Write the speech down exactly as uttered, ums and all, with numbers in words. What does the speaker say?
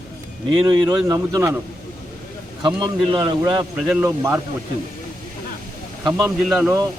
నేను ఈరోజు నమ్ముతున్నాను, ఖమ్మం జిల్లాలో కూడా ప్రజల్లో మార్పు వచ్చింది. ఖమ్మం జిల్లాలో.